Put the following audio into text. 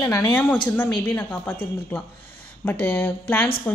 நனையாமல் வச்சுருந்தா மேபி நான் காப்பாற்றிருந்துருக்கலாம். பட்டு பிளான்ட்ஸ் கொஞ்சம்.